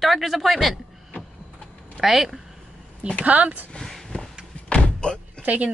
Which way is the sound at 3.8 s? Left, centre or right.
Centre.